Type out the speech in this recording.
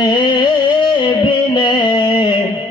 বিনে।